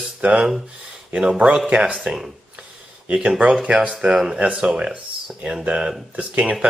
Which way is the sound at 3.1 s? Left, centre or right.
Right.